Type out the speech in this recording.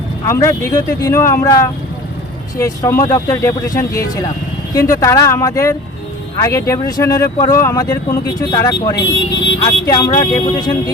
আমরা বিগত দিনেও আমরা সেই শ্রম দপ্তর ডেপুটেশন দিয়েছিলাম, কিন্তু তারা আমাদের আগে ডেপুটেশনের পরও আমাদের কোনো কিছু তারা করেনি। আজকে আমরা ডেপুটেশন।